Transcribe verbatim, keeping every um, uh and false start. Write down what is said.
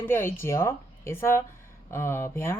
되어 있지요. 그래서 어, 배양.